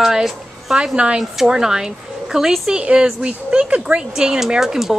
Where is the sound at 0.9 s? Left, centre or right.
Centre.